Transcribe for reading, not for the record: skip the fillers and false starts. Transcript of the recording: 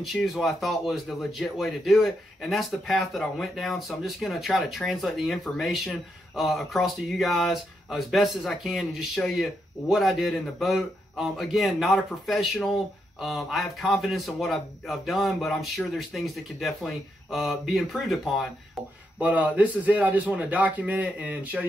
Choose what I thought was the legit way to do it, and that's the path that I went down. So I'm just going to try to translate the information across to you guys as best as I can and just show you what I did in the boat. Again, not a professional. I have confidence in what I've done, but I'm sure there's things that could definitely be improved upon. But this is it. I just want to document it and show you.